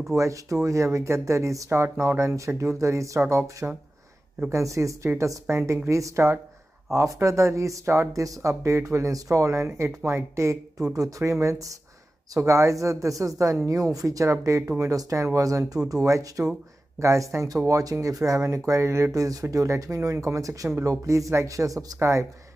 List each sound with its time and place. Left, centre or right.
0.1 s speech: right
1.7 s speech: right
10.9 s speech: right
19.1 s speech: right